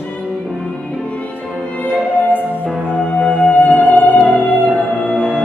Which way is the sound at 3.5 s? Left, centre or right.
Left.